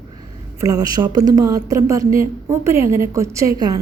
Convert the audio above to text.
Flower ഷോപ്പെന്ന് മാത്രം പറഞ്ഞ് മൂപ്പരെ അങ്ങനെ കൊച്ചായി കാണാൻ.